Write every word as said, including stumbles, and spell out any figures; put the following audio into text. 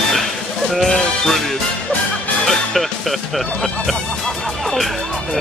Oh, brilliant.